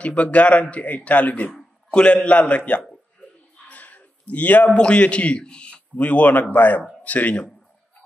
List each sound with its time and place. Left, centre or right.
0.0 s a man's voice: left
1.9 s a man's voice: centre